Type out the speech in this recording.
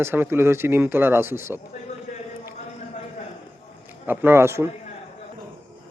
সামনে তুলে ধরছি নিমতলা রাস উৎসব। আপনারা আসুন।